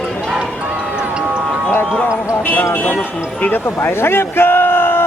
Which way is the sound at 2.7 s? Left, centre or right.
Left.